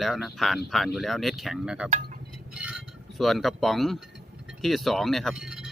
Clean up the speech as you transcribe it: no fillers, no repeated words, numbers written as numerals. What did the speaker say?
แล้วนะผ่านอยู่แล้วเน็ตแข็งนะครับ ส่วนกระป๋อง ที่สองเนี่ยครับ